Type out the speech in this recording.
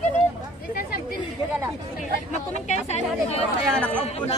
Mag-comment kayo sa ano. Kaya naka-off ko na.